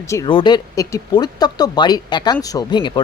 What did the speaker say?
রোডের একটি পরিত্যক্ত বাড়ির একাংশ ভেঙে পড়ে।